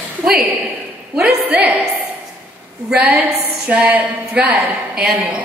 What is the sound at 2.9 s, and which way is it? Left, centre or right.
A woman's voice, right.